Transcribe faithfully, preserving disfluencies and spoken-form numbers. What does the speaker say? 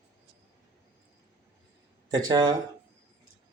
त्याच्या.